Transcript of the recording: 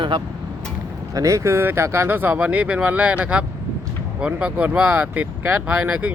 นะครับ อันนี้คือจากการทดสอบวันนี้เป็นวันแรกนะครับ ผลปรากฏว่าติดแก๊สภายในครึ่ง